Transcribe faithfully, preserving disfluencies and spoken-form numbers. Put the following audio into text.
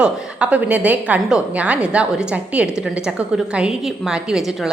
അപ്പോൾ പിന്നെ ദേ കണ്ടോ, ഞാനിതാ ഒരു ചട്ടി എടുത്തിട്ടുണ്ട്, ചക്കക്കുരു കഴുകി മാറ്റി വെച്ചിട്ടുള്ളത്.